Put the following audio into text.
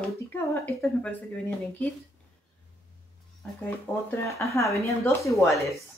Buticaba. Estas me parece que venían en kit. Acá hay otra. Ajá, venían dos iguales.